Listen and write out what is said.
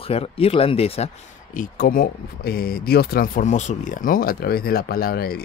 Mujer irlandesa y cómo Dios transformó su vida, ¿no? A través de la palabra de Dios.